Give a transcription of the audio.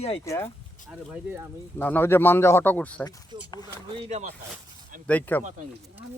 আরে ভাই রে, আমি না না, ওই যে মাঞ্জা হটক উঠছে। দেখা। মাথায়।